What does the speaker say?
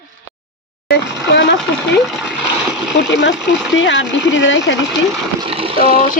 কয় মাছ করছি, পুঁটি মাছ করছি আর ফ্রিজে রেখে দিছি। তো।